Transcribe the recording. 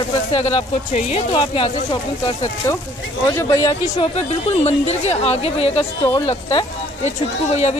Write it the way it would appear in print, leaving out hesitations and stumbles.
Purpose से अगर आपको चाहिए तो आप यहाँ से शॉपिंग कर सकते हो। और जो भैया की शॉप है बिल्कुल मंदिर के आगे भैया का स्टोर लगता है। ये छुटकू भैया भी।